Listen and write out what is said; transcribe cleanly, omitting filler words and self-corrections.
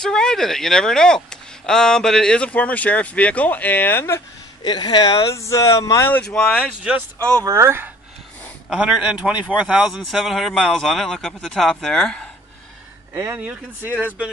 A ride in it. You never know. But it is a former sheriff's vehicle, and it has, mileage-wise, just over 124,700 miles on it. Look up at the top there. And you can see it has been